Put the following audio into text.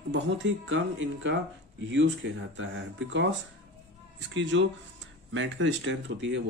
बहुत ही कम इनका यूज़ किया जाता है, because इसकी जो मेडिकल स्ट्रेंथ होती है वो।